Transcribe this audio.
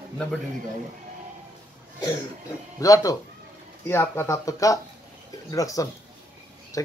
90 degree का होगा। बुझा तो ये आपका था अब तक का इंट्रोडक्शन।